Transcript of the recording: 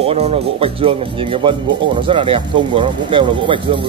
Gỗ nó là gỗ bạch dương này, nhìn cái vân gỗ của nó rất là đẹp, thùng của nó cũng đều là gỗ bạch dương.